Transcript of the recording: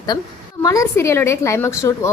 Malar சீரியலுடைய climax shoot.